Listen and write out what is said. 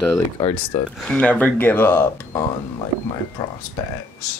Like art stuff. Never give up on like my prospects.